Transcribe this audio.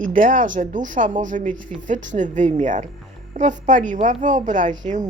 Idea, że dusza może mieć fizyczny wymiar, rozpaliła wyobraźnię.